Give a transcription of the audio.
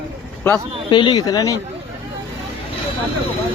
Class fail হয়ে গেছে না নি?